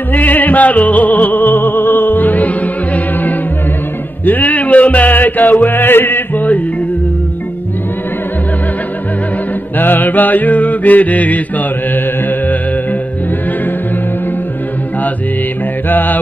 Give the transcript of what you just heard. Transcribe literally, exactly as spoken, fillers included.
Him alone. He will make a way for you. Never you be discouraged. As he made a